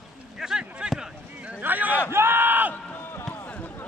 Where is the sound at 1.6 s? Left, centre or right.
Right.